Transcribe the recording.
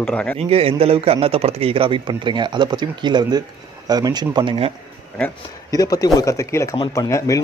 சொல்கிறாங்க. நீங்கள் எந்த அளவுக்கு அண்ணாத்த படத்துக்கு ஈகராக வெயிட் பண்ணுறீங்க, அதை பற்றியும் கீழே வந்து மென்ஷன் பண்ணுங்கள். இதை பற்றி உங்கள் கருத்தை கீழே கமெண்ட் பண்ணுங்கள். மேலும்.